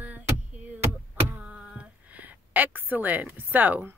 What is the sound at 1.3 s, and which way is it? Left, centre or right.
A woman's voice, centre.